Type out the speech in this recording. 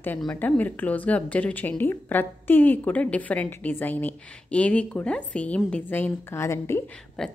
అనమాట. మీరు క్లోజ్గా అబ్జర్వ్ చేయండి, ప్రతిదీ కూడా డిఫరెంట్ డిజైనే, ఏది కూడా సేమ్ డిజైన్ కాదండి.